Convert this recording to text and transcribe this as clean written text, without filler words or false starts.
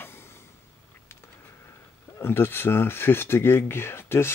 And that's a 50 gig disk.